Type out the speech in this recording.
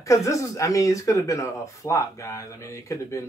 Because this is, I mean, this could have been a flop, guys. I mean, it could have been.